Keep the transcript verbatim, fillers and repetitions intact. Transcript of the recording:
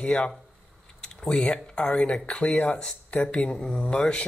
Here we are in a clear stepping motion.